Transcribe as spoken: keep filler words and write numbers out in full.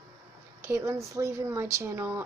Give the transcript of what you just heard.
Caitlin's leaving my channel.